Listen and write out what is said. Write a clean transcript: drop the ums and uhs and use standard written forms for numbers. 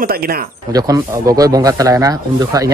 ᱢᱮᱛᱟᱜ ᱠᱤᱱᱟ᱾ ᱡᱚᱠᱷᱚᱱ ᱜᱚᱜᱚᱭ ᱵᱚᱸᱜᱟ ᱛᱟᱞᱟᱭᱮᱱᱟ, ᱩᱱ ᱡᱚᱠᱷᱚᱱ ᱤᱧᱟᱹᱜ